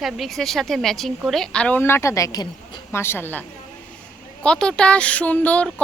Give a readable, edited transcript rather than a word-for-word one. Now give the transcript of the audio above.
ফ্যাব্রিক্সের সাথে ম্যাচিং করে। আর ওড়নাটা দেখেন মাশাআল্লাহ কতটা সুন্দর।